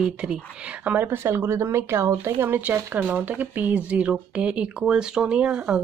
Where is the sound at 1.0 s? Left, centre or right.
Right.